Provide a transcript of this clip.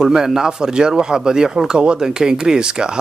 Kulmeenna afar jeer waxaa badiyay xulka wadanka Ingiriiska.